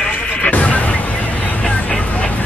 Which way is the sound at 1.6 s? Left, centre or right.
Left.